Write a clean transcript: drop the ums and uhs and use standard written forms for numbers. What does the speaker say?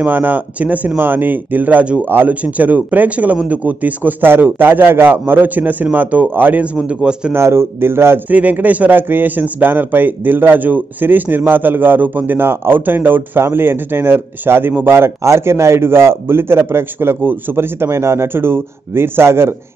సినిమానా చిన్న సినిమా అని దిల్ రాజు ఆలోచించరు, ప్రేక్షకుల ముందుకు తీసుకొస్తారు. తాజాగా మరో చిన్న సినిమాతో ఆడియన్స్ ముందుకు వస్తున్నారు దిల్ రాజు. శ్రీ వెంకటేశ్వర క్రియేషన్స్ బ్యానర్ పై దిల్ రాజు, శిరీష్ నిర్మాతలుగా రూపొందిన out and out family entertainer Shaadi Mubarak. RK నాయుడుగా బుల్లితెర ప్రేక్షకులకు సుపరిచితమైన నటుడు వీర్ సాగర్.